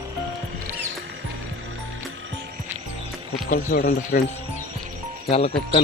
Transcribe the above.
కుక్కలు చూడండి ఫ్రెండ్స్, తెల్ల కుక్క.